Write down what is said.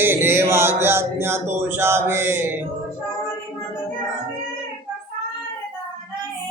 वाग्याज्ञा तोषावे.